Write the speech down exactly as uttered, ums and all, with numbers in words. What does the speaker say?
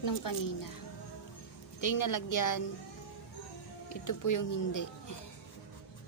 Nung kanina. Ito yung nalagyan. Ito po yung hindi.